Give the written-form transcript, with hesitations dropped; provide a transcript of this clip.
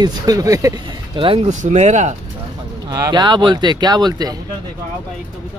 जुल्फे रंग सुनहरा. क्या बोलते, क्या बोलते? कबूतर देखो, आओ भाई, एक कबूतर.